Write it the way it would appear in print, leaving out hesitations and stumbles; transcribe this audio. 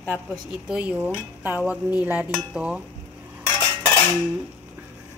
Tapos ito yung tawag nila dito.